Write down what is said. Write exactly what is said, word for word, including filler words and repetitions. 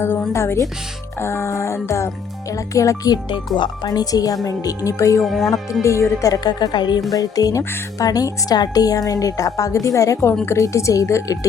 കൊണ്ട് അവർ എന്താ ഇളക്കി ഇളക്കി ഇട്ടേക്കുവാ പണി ചെയ്യാൻ വേണ്ടി. ഇനിയിപ്പോൾ ഈ ഓണത്തിന്റെ ഈ ഒരു തിരക്കൊക്കെ കഴിയുമ്പോഴത്തേനും പണി സ്റ്റാർട്ട് ചെയ്യാൻ വേണ്ടിയിട്ടാണ്. പകുതി വരെ കോൺക്രീറ്റ് ചെയ്ത് ഇട്ടി.